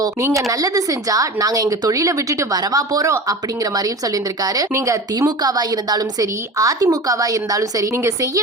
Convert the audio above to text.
நீங்க நல்லது செஞ்சா நாங்க எங்க தொழிலை விட்டுட்டு வரவா போறோம் அப்படிங்கிற மாதிரியும் சொல்லியிருந்திருக்காரு. நீங்க திமுகவா இருந்தாலும் சரி அதிமுகவா இருந்தாலும் சரி, நீங்க செய்ய